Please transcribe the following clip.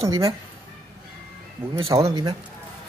cm. 46 cm.